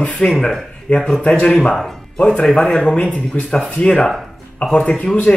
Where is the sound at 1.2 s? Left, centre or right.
Left.